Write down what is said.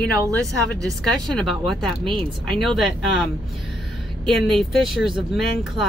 You know, let's have a discussion about what that means. I know that in the Fishers of Men class,